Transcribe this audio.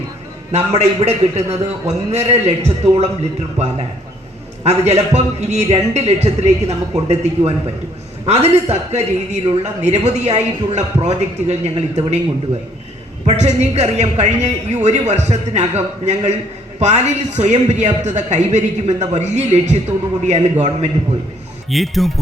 നമ്മുടെ ഇവിടെ കിട്ടുന്നത് 1.5 ലക്ഷത്തോളം ലിറ്റർ പാലാണ്. അത് ചിലപ്പം ഇനി 2 ലക്ഷത്തിലേക്ക് നമുക്ക് കൊണ്ടെത്തിക്കുവാൻ പറ്റും. അതിന് തക്ക രീതിയിലുള്ള നിരവധിയായിട്ടുള്ള പ്രോജക്റ്റുകൾ ഞങ്ങൾ ഇത്തവണയും കൊണ്ടുവരും. പക്ഷേ നിങ്ങൾക്കറിയാം, കഴിഞ്ഞ ഈ ഒരു വർഷത്തിനകം ഞങ്ങൾ പാലിൽ സ്വയം പര്യാപ്തത കൈവരിക്കുമെന്ന വലിയ ലക്ഷ്യത്തോടു കൂടിയാണ് ഗവൺമെൻറ് പോയി. ഏറ്റവും.